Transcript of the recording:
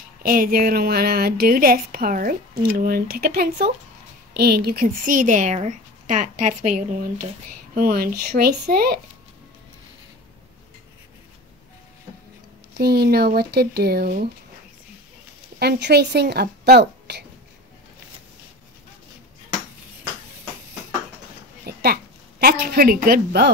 Is you're going to want to do this part. You're going to want to take a pencil, and you can see there that that's what you're going to want to do. You want to trace it so you know what to do. I'm tracing a boat. Like that. That's a pretty good boat.